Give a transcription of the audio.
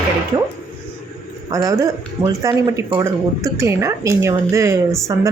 கிடைக்கும். அதாவது முல்தானி மட்டி பவுடர் ஒத்துக்கலைன்னா நீங்கள் வந்து சந்தன.